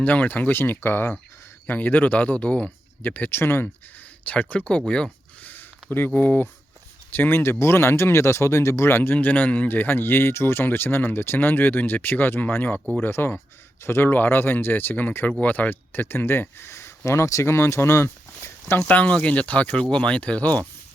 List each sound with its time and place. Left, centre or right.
0.0 s speech: left
3.2 s speech: left
4.3 s speech: left
5.4 s a sound: left
6.1 s speech: left
8.9 s speech: left
17.5 s speech: left
18.9 s speech: left